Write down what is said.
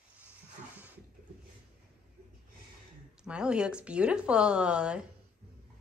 Milo, he looks beautiful.